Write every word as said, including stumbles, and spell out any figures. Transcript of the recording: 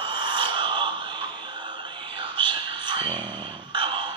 Wow.